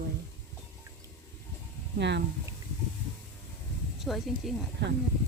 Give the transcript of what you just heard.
งาม สวยจริงๆอ่ะ ค่ะ